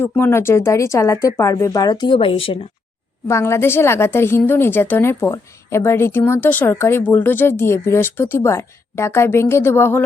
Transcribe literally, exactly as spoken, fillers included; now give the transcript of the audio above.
সূক্ষ্ম নজরদারি চালাতে পারবে ভারতীয় বায়ুসেনা। বাংলাদেশে লাগাতার হিন্দু নির্যাতনের পর এবার রীতিমতো সরকারি বুলডোজার দিয়ে বৃহস্পতিবার ঢাকায় ভেঙে দেওয়া হলো।